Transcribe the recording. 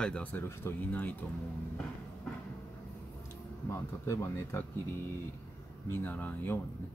え出せる人いないと思うんで、まあ例えば寝たきりにならんようにね。